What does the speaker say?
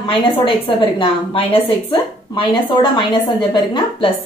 மைனஸோட எக்ஸை பெருக்கினா minus X, மைனஸோட minus 5 பெருக்கினா பிளஸ்.